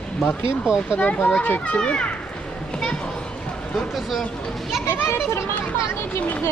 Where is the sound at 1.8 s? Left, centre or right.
Left.